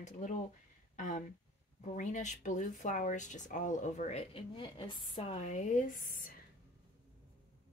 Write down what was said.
Little greenish blue flowers just all over it. And it is size